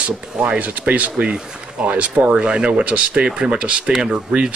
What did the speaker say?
Supplies. It's basically, as far as I know, it's pretty much a standard reed.